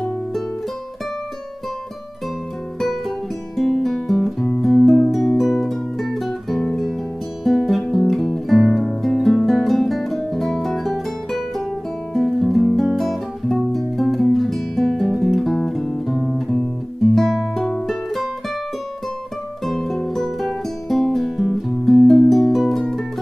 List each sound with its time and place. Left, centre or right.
3.5 s music: centre
12.3 s guitar: centre
19.6 s music: centre